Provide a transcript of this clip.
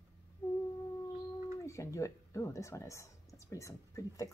Ooh, you can do it. Oh, this one is, that's pretty, some pretty thick.